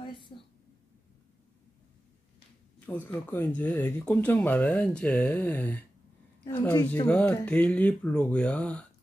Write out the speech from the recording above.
했어. 어떡할까, 이제 애기 꼼짝 말아야 이제. 할아버지가 daily vlog야.